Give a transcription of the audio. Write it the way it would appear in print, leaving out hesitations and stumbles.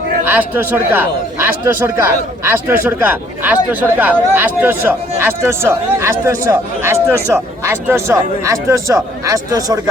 800 টাকা, 800 টাকা, 800 টাকা, 800 টাকা, 800, 800, 800, 800, 800, 800, 800 টাকা।